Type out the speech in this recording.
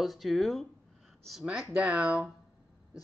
To SmackDown.